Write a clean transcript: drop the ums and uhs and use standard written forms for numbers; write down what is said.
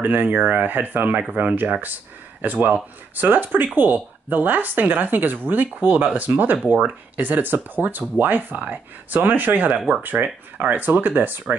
And then your headphone microphone jacks as well. So that's pretty cool. The last thing that I think is really cool about this motherboard is that it supports Wi-Fi. So I'm going to show you how that works, right? All right, so look at this right